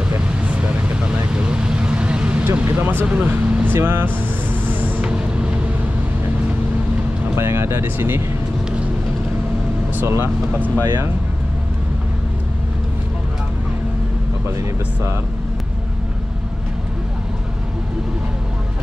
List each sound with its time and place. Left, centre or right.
0.3 s vehicle: centre
7.3 s speech: right
10.0 s speech: right
10.5 s speech: right